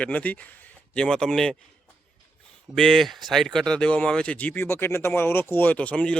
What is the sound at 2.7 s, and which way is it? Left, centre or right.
Speech, centre.